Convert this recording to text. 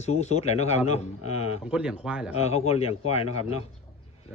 สูงสุดแหละเนาะครับเนาะ ครับผม ของคนเลี้ยงควายแหละ เออเขาคนเลี้ยงควายเนาะครับเนาะ